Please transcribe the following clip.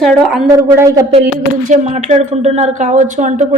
అందరూ కూడా ఇక పెళ్లి గురించే మాట్లాడుకుంటున్నారు కావచ్చు అంటూ.